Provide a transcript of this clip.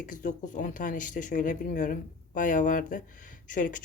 8, 9, 10 tane işte şöyle bilmiyorum. Bayağı vardı. Şöyle küçük.